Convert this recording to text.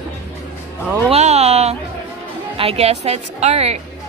Oh well, I guess that's art.